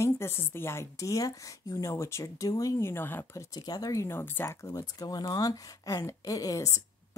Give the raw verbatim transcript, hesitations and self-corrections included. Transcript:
This is the idea. You know what you're doing. You know how to put it together. You know exactly what's going on. And it is.